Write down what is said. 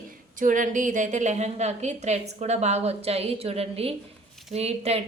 చూడండి, ఇదైతే లెహంగాకి థ్రెడ్స్ కూడా బాగా వచ్చాయి. చూడండి, ఈ థ్రెడ్.